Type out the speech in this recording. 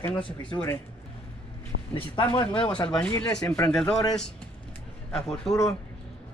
Que no se fisure. Necesitamos nuevos albañiles, emprendedores a futuro.